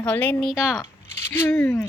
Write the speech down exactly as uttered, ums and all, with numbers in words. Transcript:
เขาเล่นนี่ก็